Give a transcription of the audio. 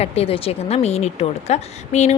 Cut ചെയ്ത് വെച്ചേക്കുന്ന മീൻ ഇട്ട് കൊടുക്കുക. മീനും.